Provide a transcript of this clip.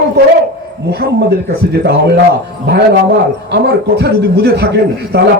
করো, মুহাম্মাদের কাছে যেতে হবে না। ভাইয়েরা আমার, আমার কথা যদি বুঝে থাকেন তাহলে।